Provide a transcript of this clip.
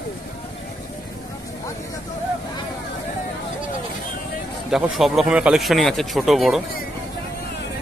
দেখো সব রকমের কালেকশনই আছে, ছোট বড়।